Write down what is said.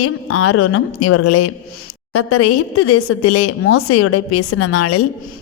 ஆரோனும் இவர்களே. கர்த்தர் எகிப்து தேசத்திலே மோசேயோட பேசின நாளில்.